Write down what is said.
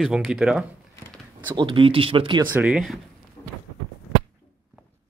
Zvonky teda, co odbíjí ty čtvrtky oceli.